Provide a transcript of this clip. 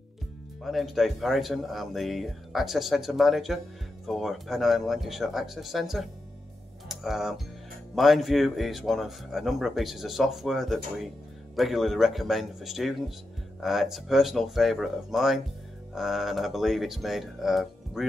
My name's Dave Parrington. I'm the Access Centre Manager for Pennine Lancashire Access Centre. MindView is one of a number of pieces of software that we regularly recommend for students. It's a personal favourite of mine, and I believe it's made a